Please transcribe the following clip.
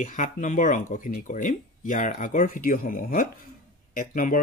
7 number অংকখিনি কৰিম। ইয়াৰ আগৰ ভিডিঅ'সমূহত 1 number.